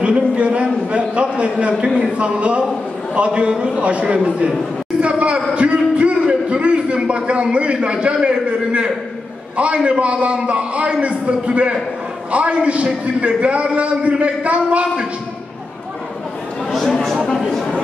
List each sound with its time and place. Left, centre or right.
0.0 s a sound: right
0.9 s a man's voice: right
5.0 s a sound: right
7.5 s a man's voice: right
9.8 s a man's voice: right
17.0 s chatter: centre